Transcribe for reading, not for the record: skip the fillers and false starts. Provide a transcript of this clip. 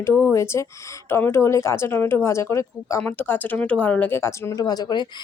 টমেটোও হয়েছে। টমেটো হলে কাঁচা টমেটো ভাজা করে খুব, আমার তো কাঁচা টমেটো ভালো লাগে, কাঁচা টমেটো ভাজা করে।